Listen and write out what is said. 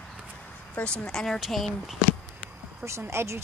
For some